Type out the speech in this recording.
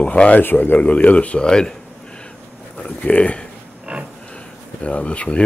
High, so I got to go to the other side. Okay. Now this one here.